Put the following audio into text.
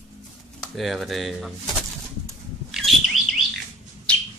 Siyempre.